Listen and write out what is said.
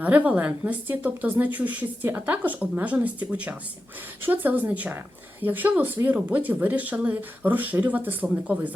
Релевантності, тобто значущості, а також обмеженості у часі. Що це означає? Якщо ви у своїй роботі вирішили розширювати словниковий